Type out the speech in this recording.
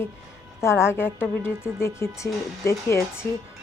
তার আগে একটা ভিডিওতে দেখিয়েছি।